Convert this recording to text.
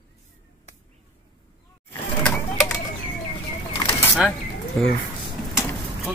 हाँ?